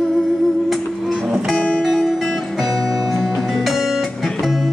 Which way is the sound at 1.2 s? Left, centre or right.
Centre.